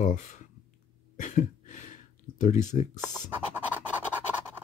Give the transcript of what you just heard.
Off. 36.